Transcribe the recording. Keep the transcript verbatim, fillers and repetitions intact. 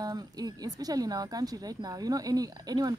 Um, e- especially in our country right now, you know, any anyone.